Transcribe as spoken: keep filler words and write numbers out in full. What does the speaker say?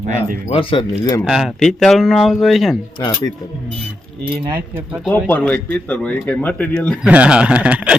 વરસાદની જેમ. હા, પિત્તળ નું આવતું હોય છે ને. હા, પિત્તળ. ઈ નાખે. કોપર હોય, પિત્તળ હોય, એ કઈ મટીરિયલ.